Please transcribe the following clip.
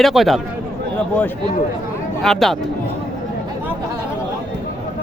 এটা কয় দাঁত? এটা বয়স পড়লো। আট দাঁত।